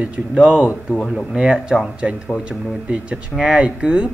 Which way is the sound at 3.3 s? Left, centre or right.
Centre.